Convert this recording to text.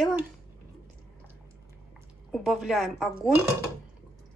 Убавляем огонь.